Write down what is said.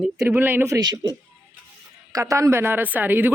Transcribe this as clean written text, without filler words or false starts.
999 free shipping. Katan Banaras sari ఇది.